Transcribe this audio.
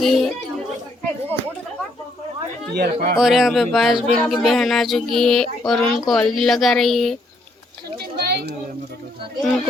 है। और यहाँ पे पास भी इनकी बहन आ चुकी है और उनको हल्दी लगा रही है। उनको।